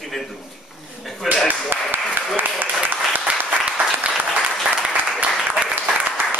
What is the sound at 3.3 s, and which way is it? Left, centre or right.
Applause, right.